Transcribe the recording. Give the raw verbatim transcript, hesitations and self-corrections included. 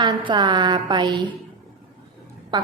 จะไป ปัก